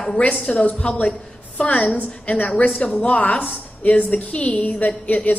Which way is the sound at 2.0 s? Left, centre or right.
Left.